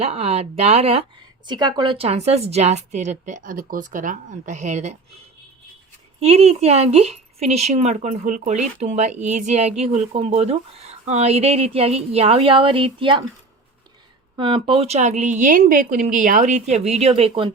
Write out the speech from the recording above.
ಆ ದಾರ ಸಿಕ್ಕಾಕೊಳ್ಳೋ ಚಾನ್ಸಸ್ ಜಾಸ್ತಿ ಇರುತ್ತೆ, ಅದಕ್ಕೋಸ್ಕರ ಅಂತ ಹೇಳಿದೆ. ಈ ರೀತಿಯಾಗಿ ಫಿನಿಶಿಂಗ್ ಮಾಡ್ಕೊಂಡು ಹೊಲ್ಕೊಳ್ಳಿ, ತುಂಬ ಈಸಿಯಾಗಿ ಹೊಲ್ಕೊಬೋದು. ಇದೇ ರೀತಿಯಾಗಿ ಯಾವ ಯಾವ ರೀತಿಯ ಪೌಚ್ ಆಗಲಿ, ಏನು ಬೇಕು ನಿಮಗೆ, ಯಾವ ರೀತಿಯ ವಿಡಿಯೋ ಬೇಕು ಅಂತ.